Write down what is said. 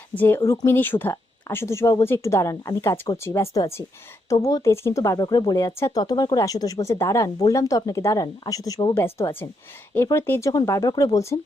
যে রুক্মিণী সুধা। আশুতোষবাবু বলছে একটু দাঁড়ান, আমি কাজ করছি, ব্যস্ত আছি। তবুও তেজ কিন্তু বারবার করে বলে যাচ্ছে, আর ততবার করে আশুতোষ বলছে দাঁড়ান, বললাম তো আপনাকে দাঁড়ান, আশুতোষবাবু ব্যস্ত আছেন। এরপরে তেজ যখন বারবার করে বলছেন,